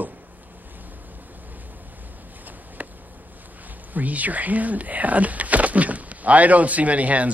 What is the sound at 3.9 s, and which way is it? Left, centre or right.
Speech, right.